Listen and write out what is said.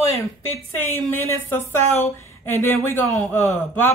And 15 minutes or so, and then we gonna